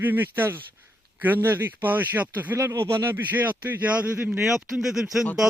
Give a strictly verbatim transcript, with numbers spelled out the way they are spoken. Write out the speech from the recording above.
Bir miktar gönderdik, bağış yaptık filan. O bana bir şey attı. Ya dedim, ne yaptın dedim sen.